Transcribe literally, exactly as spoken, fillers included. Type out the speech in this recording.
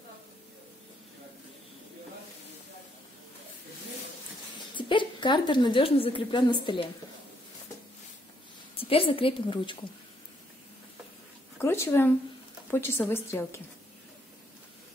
Теперь кардер надежно закреплен на столе. Теперь закрепим ручку. Вкручиваем по часовой стрелке.